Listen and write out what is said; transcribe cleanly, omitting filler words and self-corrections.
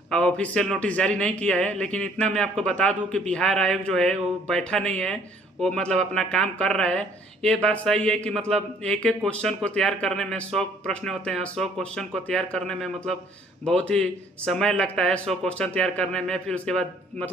Official notice जारी नहीं किया है। लेकिन इतना मैं आपको बता दूं कि बिहार आयोग जो है वो बैठा नहीं है, वो मतलब अपना काम कर रहा है। ये बात सही है कि मतलब एक एक क्वेश्चन को तैयार करने में 100 प्रश्न होते हैं, 100 क्वेश्चन को तैयार करने में मतलब बहुत ही समय लगता है 100 क्वेश्चन तैयार करने में। फिर उसके बाद मतलब।